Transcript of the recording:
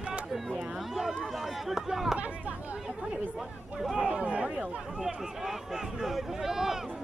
Yeah. I thought it was the Memorial coach was awful too.